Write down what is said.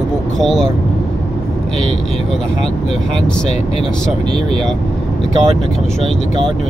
Remote collar or the handset in a certain area. The gardener comes round, the gardener